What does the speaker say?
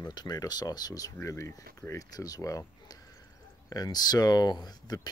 The tomato sauce was really great as well. And so the